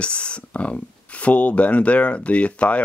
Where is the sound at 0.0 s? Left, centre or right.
Left.